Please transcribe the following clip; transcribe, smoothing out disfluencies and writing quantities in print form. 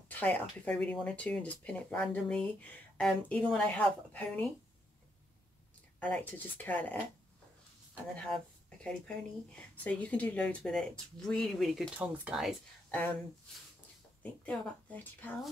Tie it up if I really wanted to and just pin it randomly. Even when I have a pony, I like to just curl it and then have a curly pony. So you can do loads with it. It's really, really good tongs, guys. I think they're about £30.